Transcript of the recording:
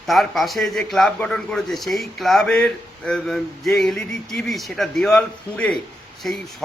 তার পাশে যে ক্লাব গঠন করেছে সেই ক্লাবের যে এলইডি টিভি সেটা দেওয়াল ফুঁড়ে সেই।